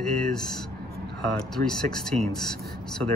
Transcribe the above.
Is 3/16. So